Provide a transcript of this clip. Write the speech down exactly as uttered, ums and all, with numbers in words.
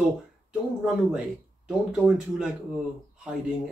So don't run away. Don't go into like oh, hiding.